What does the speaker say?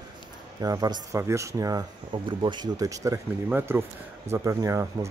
Warstwa wierzchnia o grubości tutaj 4 mm zapewnia